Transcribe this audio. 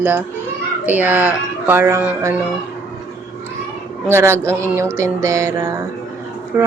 Kaya parang ano, ngarag ang inyong tindera. Pero